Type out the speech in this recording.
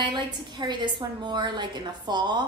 I like to carry this one more like in the fall.